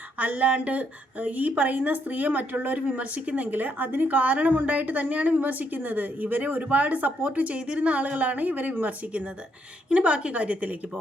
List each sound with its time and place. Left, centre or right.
0.2 s a woman's voice: right